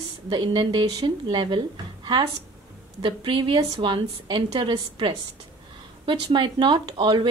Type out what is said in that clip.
The indentation level has the previous ones, enter is pressed, which might not always.